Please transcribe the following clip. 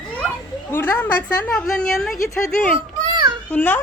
Buradan bak, sen de ablanın yanına git hadi. Bundan.